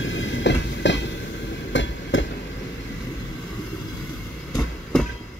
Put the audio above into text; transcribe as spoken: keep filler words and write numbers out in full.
(no speech)